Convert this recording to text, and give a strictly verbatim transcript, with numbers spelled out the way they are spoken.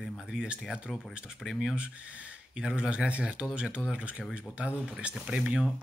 De Madrid es Teatro por estos premios y daros las gracias a todos y a todas los que habéis votado por este premio.